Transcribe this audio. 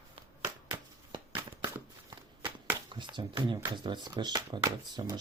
Костянтинівка з 21 по 27.